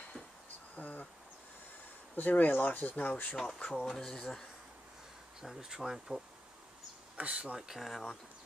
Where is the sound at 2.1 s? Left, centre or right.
Left.